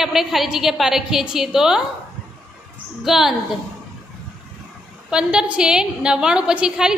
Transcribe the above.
આપણે ખાલી જગ્યા પારખીએ છીએ તો ગંધ. 15 છે, 99 પછી ખાલી.